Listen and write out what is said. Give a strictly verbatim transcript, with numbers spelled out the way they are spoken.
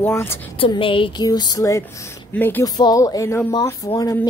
Want to make you slip, make you fall in a moth. Wanna